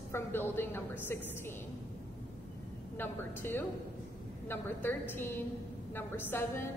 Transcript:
From building number 16, number 2, number 13, number 7,